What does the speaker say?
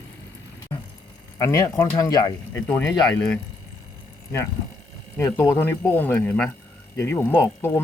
อันเนี้ยค่อนข้างใหญ่ไอตัวเนี้ยใหญ่เลย เนี่ยตัวเท่านี้โป้งเลยเห็นไหมอย่างที่ผมบอกตัว